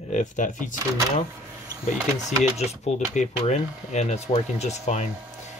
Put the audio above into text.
If that feeds through now, but you can see it just pulled the paper in and it's working just fine.